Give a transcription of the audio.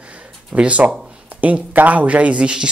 Veja só, em carro já existe.